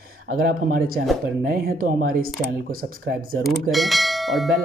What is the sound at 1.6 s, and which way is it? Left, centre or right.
Speech, right.